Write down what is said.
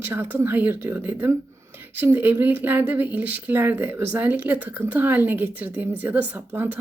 Bilinçaltın hayır diyor dedim. Şimdi evliliklerde ve ilişkilerde özellikle takıntı haline getirdiğimiz ya da saplantı